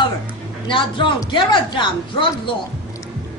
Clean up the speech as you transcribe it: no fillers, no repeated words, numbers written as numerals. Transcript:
Not drunk, get a drum, drug lord.